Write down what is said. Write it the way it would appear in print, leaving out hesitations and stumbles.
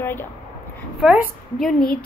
Here I go. First, you need